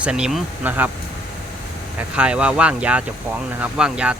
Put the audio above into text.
สนิมนะครับ คล้ายๆว่าว่างยาเจ้าของนะครับว่างยา